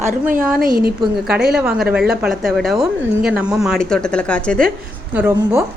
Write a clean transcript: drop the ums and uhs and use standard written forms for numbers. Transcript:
அருமையான இனிப்புங்க. கடையில் வாங்குகிற வெள்ளை பழத்தை விடவும் இங்கே நம்ம மாடி தோட்டத்தில் காய்ச்சது ரொம்ப.